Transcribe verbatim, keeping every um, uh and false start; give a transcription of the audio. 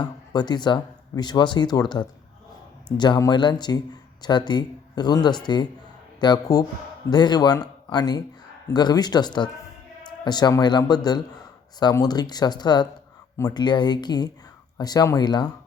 पतीचा विश्वासही तोडतात. ज्या महिलांची छाती रुंद असते त्या खूप धैर्यवान आणि गर्विष्ठ असतात. अशा महिलांबद्दल सामुद्रिक शास्त्रात म्हटले आहे की अशा महिला.